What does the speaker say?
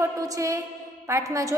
ખોટું છે? પાઠમાં.